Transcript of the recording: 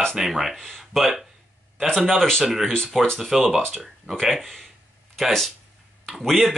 Last name right. But that's another senator who supports the filibuster, okay? Guys, we have